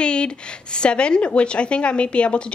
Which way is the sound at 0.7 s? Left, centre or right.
Left.